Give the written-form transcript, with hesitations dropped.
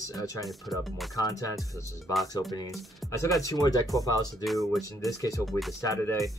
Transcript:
Trying to put up more content, such as box openings. I still got 2 more deck profiles to do, which in this case, hopefully this Saturday.